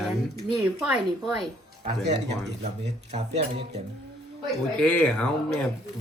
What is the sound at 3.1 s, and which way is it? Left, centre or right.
Speech, centre.